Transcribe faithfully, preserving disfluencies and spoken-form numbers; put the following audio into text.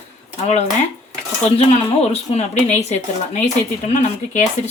அவ்வளோதான். இப்போ கொஞ்சமாக நம்ம ஒரு ஸ்பூன் அப்படி நெய் சேர்த்துடலாம். நெய் சேர்த்திட்டோம்னா நமக்கு கேசரி.